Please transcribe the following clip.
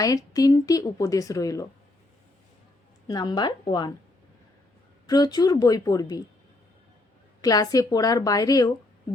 মায়ের তিনটি উপদেশ রইল। নাম্বার 1, প্রচুর বই পড়বি। ক্লাসে পড়ার বাইরেও।